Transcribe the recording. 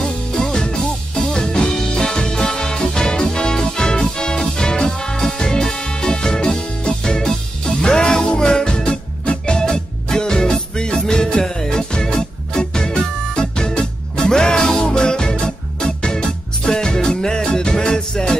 My woman gonna squeeze me tight. My woman spend the night at my side.